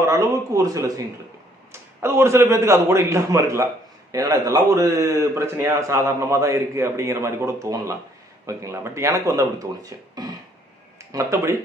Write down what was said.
அளவுக்கு ஒரு சில சீன் இருக்கு. அது ஒரு சில பேர்த்துக்கு அது கூட இல்லாமல் இருக்கலாம். ஏன்னா இதெல்லாம் ஒரு பிரச்சனையா சாதாரணமாக தான் இருக்கு அப்படிங்கிற மாதிரி கூட தோணலாம். ஓகேங்களா? பட் எனக்கு வந்து அப்படி தோணுச்சு. மற்றபடி.